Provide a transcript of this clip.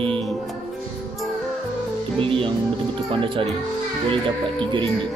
Kita beli yang betul-betul pandai cari, boleh dapat RM3.